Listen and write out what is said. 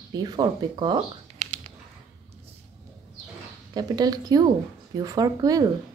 P for peacock. Capital Q, Q for quill.